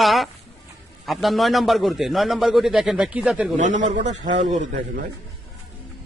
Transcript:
আপনার 9 নম্বর গরুতে, 9 নম্বর গরুটি দেখেন ভাই, কি জাতের গরু? 9 নম্বর গোটা সায়াল গরু দেখেন ভাই।